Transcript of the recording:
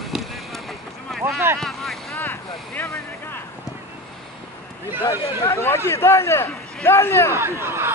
Можно? Помоги, дальняя! Дальняя!